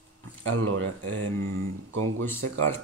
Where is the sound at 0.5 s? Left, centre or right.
Right.